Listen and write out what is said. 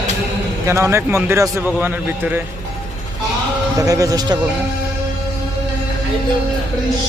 এখানে অনেক মন্দির আছে ভগবানের ভিতরে, দেখাইবার চেষ্টা করবো।